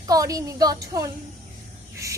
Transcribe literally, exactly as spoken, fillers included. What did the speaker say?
করেন গঠন।